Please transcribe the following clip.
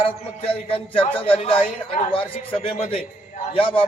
सकारात्मक त्या ठिकाणी चर्चा झालेली आहे आणि वार्षिक सभेमध्ये याबाबत.